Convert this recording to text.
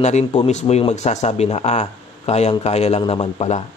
Na rin po mismo yung magsasabi na, kayang-kaya lang naman pala.